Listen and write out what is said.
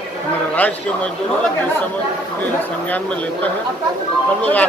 हमारे राज्य के मजदूर हो, जिस समय संज्ञान में लेते हैं हम लोग।